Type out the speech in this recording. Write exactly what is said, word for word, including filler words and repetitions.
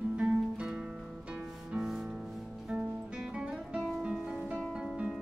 (no speech)